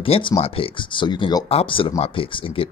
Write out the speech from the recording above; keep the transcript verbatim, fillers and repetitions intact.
Against my picks. So you can go opposite of my picks and get